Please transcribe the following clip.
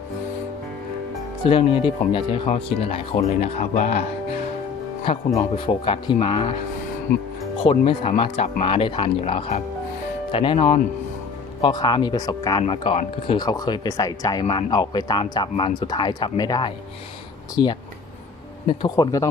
เรื่องนี้ที่ผมอยากจะให้ข้อคิดหลายๆคนเลยนะครับว่า ถ้าคุณลองไปโฟกัสที่ม้า คนไม่สามารถจับม้าได้ทันอยู่แล้วครับ แต่แน่นอน พ่อค้ามีประสบการณ์มาก่อน ก็คือเขาเคยไปใส่ใจมันออกไปตามจับมันสุดท้ายจับไม่ได้ เครียด ทุกคนก็ต้อง